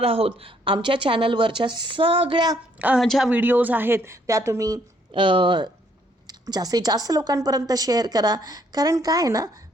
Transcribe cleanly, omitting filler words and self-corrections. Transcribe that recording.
आहोत. आमच्या चॅनलवरच्या सगळ्या ज्या व्हिडिओज आहेत त्या तुम्ही जास्तीत जास्त लोकांपर्यंत शेअर करा, कारण काय आहे ना.